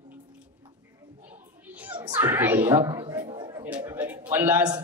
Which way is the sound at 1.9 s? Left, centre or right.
Centre.